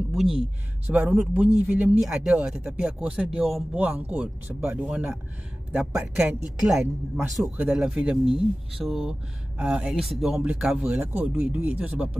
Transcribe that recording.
Bunyi. Sebab runut bunyi filem ni ada, tetapi aku rasa dia orang buang kot sebab dia orang nak dapatkan iklan masuk ke dalam filem ni. So at least dia orang boleh cover lah kot duit-duit tu sebab.